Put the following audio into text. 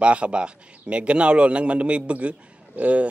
Baax a baax. Mais gannaaw loolu nag, man damay bëgg.